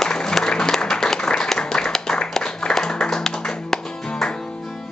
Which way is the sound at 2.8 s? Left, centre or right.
Centre.